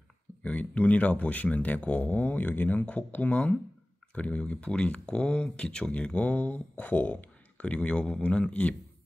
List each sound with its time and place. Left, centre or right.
0.4 s speech: left